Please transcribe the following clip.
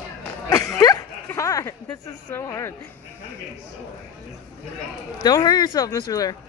God, this is so hard. Don't hurt yourself, Mr. Lair.